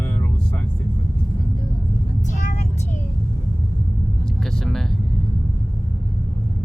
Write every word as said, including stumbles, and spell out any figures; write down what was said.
Road signs different. Customer.